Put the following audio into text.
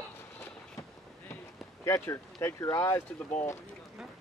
Catcher, take your eyes to the ball.